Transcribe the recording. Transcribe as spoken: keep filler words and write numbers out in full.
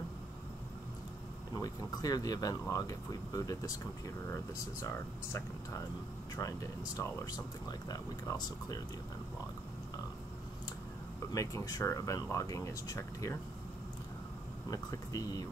And we can clear the event log if we've booted this computer or this is our second time trying to install or something like that. We could also clear the event log. Um, but making sure event logging is checked here. I'm going to click the